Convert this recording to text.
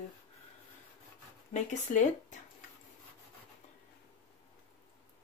Make a slit.